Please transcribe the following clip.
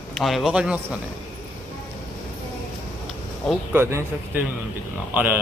あれ、わかりますかね。あ、奥から電車来てるねんけどな。あれ。